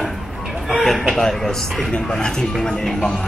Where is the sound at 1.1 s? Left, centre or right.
Centre.